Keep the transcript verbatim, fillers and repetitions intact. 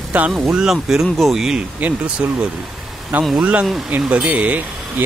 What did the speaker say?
தான் உள்ளம் பெருங்கோயில் என்று சொல்வது. நம் உள்ளம் என்பதே.